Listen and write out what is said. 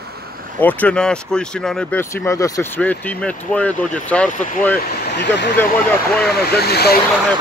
Oče naš koji si na nebesima, da se sveti ime Tvoje, dođe carstvo Tvoje i da bude volja Tvoja na zemlji kao i na nebu.